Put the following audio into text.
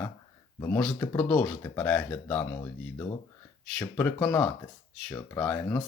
Ви можете продовжити перегляд даного відео, щоб переконатись, що я правильно.